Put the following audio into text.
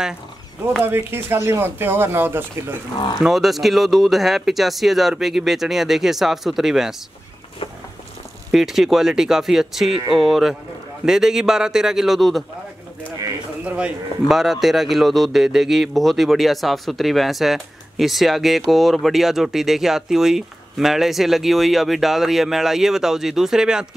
है। दूध अभी खीस खाली होते होगा 9-10 किलो। 9-10 किलो दूध है, 85,000 रुपये की बेचनी है। देखिए, साफ सुथरी भैंस, पीठ की क्वालिटी काफ़ी अच्छी और दे देगी 12-13 किलो दूध। 12 किलो देगा सुरेंद्र भाई। 12-13 किलो दूध दे देगी। बहुत ही बढ़िया साफ सुथरी भैंस है। इससे आगे एक और बढ़िया जोटी देखिए आती हुई, मैले से लगी हुई, अभी डाल रही है मैला। ये बताओ जी, दूसरे ब्यांत।